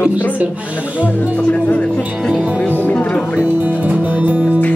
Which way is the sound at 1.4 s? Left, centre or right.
Left.